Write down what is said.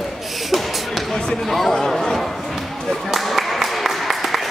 Shoot.